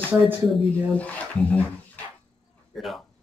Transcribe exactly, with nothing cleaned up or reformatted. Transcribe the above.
Site's gonna be down. Mm-hmm. Yeah.